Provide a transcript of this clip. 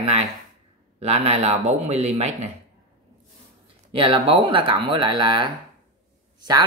Này là 4 mm này. Giờ là 4 ta cộng với lại là 6.